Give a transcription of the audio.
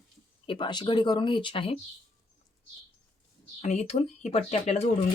हे पहा, अशी घडी करून घ्यायची आहे आणि इथून ही पट्टी आपल्याला जोडून.